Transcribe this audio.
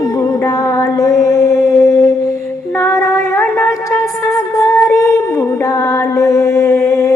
बुडाले, नारायणाच्या सागरी बुडाले.